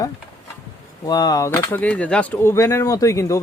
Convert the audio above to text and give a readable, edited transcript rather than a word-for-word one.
Wow দর্শক, এই যে জাস্ট ওভেনের মতোই কিন্তু।